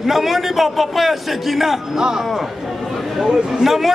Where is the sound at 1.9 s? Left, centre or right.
Centre.